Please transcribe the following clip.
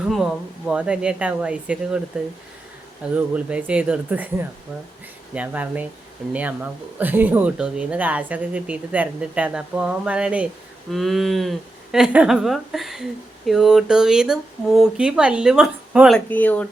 മോൻ തന്നെയാട്ടാ പൈസയൊക്കെ കൊടുത്ത്, അത് ഗൂഗിൾ പേ ചെയ്ത് കൊടുത്ത്. അപ്പോൾ ഞാൻ പറഞ്ഞേ, എന്നെ അമ്മ യൂട്യൂബിൽ നിന്ന് കാശൊക്കെ കിട്ടിയിട്ട് തരണ്ടിട്ടാന്ന്. അപ്പോൾ ഓൻ പറയണേ, അപ്പോൾ യൂട്യൂബിൽ നിന്ന് മൂക്കി പല്ല് മുളക്കി.